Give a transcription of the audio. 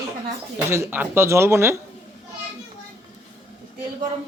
এসে হাত পা জ্বলবো না। তেল গরম।